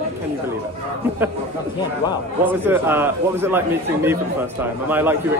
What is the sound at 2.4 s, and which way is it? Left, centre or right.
A man's voice, centre.